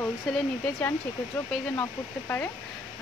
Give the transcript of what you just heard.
হোলসেলে নিতে চান সেক্ষেত্রেও পেজে নক করতে পারেন।